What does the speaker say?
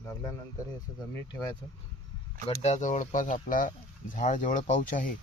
धरल्यानंतर हे असं जमिनीत ठेवायचं. गड्डा जवळपास आपला झाड जेवढं पाऊच आहे.